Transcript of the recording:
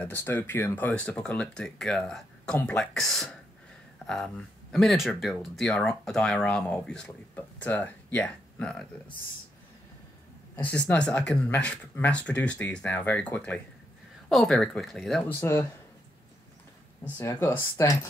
Dystopian post-apocalyptic complex. A miniature build, a diorama, obviously, but yeah, no, it's just nice that I can mass produce these now very quickly. Well, very quickly. That was, let's see, I've got a stack